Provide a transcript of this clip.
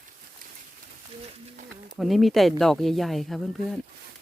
วันนี้มีแต่ดอกใหญ่ๆค่ะเพื่อนๆ